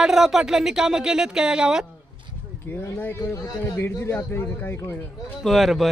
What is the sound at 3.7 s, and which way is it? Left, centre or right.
A man's voice, left.